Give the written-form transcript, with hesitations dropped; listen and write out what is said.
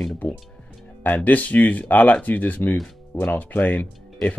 The ball. And I like to use this move when I was playing. If